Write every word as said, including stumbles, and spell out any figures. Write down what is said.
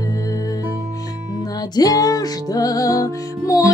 Надежда, мой.